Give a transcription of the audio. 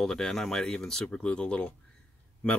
Hold it in. I might even super glue the little metal.